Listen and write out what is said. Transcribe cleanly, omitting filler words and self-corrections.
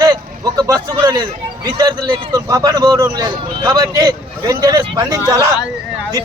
ఒక్క బస్సు కూడా లేదు. విద్యార్థులు ఎక్కించుకొని పాపాన పోవడం లేదు. కాబట్టి వెంటనే స్పందించాలా.